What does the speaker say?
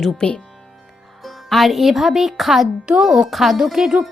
রূপে। আর এভাবেই খাদ্য ও খাদকের রূপে।